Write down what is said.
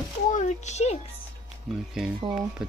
Four chicks. Okay. Four. Put